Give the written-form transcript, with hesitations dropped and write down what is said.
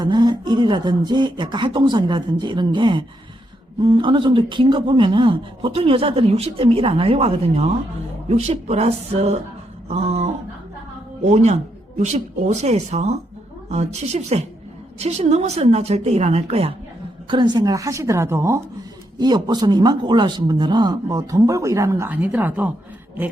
일이라든지 약간 활동성이라든지 이런 게 어느 정도 긴 거 보면은 보통 여자들은 60 되면 일 안 하려고 하거든요. 60 플러스 5년, 65세에서 70세, 70 넘어서는 나 절대 일 안 할 거야. 그런 생각을 하시더라도 이 엽보선이 이만큼 올라오신 분들은 뭐 돈 벌고 일하는 거 아니더라도.